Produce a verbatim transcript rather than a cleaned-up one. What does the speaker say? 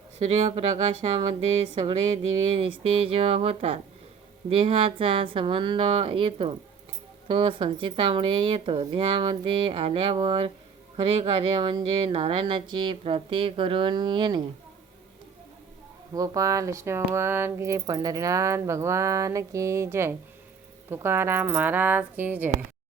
सूर्यप्रकाशामध्ये सगळे दिवे निस्तेज होतात. देहाचा संबंध येतो तो संचितामुळे येतो. देहामध्ये आल्यावर खरे कार्य म्हणजे नारायणाची प्राप्ती करून घेणे. गोपाल कृष्ण भगवान की जय. पंढरीनाथ भगवान की जय. तुकाराम महाराज की जय.